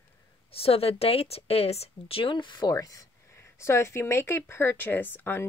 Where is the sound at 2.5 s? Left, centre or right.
Left.